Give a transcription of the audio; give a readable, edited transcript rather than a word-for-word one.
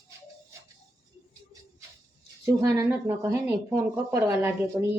સુહાના નત ન કહે ને ફોન કપડવા લાગે, પણ એ.